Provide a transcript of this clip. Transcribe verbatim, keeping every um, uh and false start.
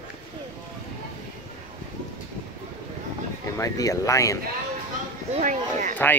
It might be a lion. Lion cat. Tiger.